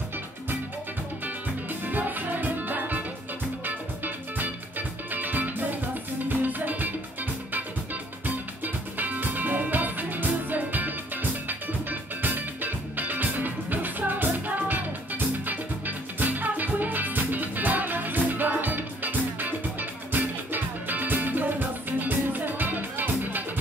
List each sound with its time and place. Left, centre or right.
1.2 s music: right
8.6 s music: right